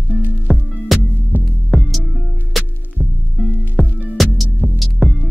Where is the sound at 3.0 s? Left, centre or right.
Right.